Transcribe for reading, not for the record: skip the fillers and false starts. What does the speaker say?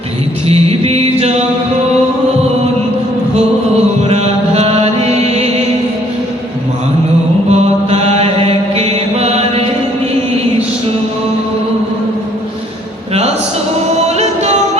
পৃথিবী যখন ঘোর আঁধারে, মানবতা একেবারে নিঃস্ব, রাসূল।